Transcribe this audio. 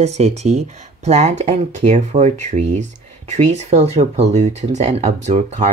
The city, plant and care for trees. Trees filter pollutants and absorb carbon.